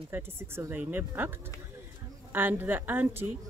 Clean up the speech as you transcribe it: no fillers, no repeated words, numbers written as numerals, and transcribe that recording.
36 of the UNEB Act and the Anti.